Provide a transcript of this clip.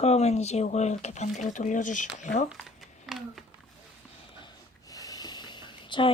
그러면 이제 이걸 이렇게 반대로 돌려주시고요. 자,